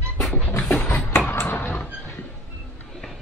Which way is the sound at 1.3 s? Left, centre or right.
Left.